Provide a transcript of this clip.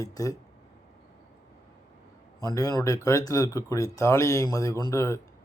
வைத்து மனைவியினுடைய கழுத்தில் இருக்கக்கூடிய தாலியையும் அதை கொண்டு.